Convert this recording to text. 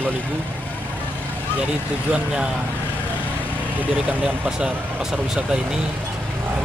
Lolibu. Jadi tujuannya didirikan dengan pasar wisata ini.